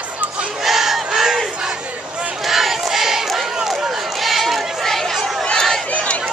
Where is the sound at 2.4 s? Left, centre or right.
Centre.